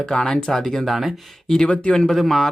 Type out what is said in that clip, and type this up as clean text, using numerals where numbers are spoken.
കാണാൻ സാധിക്കുന്നതാണ്. 29 മാർച്ച്.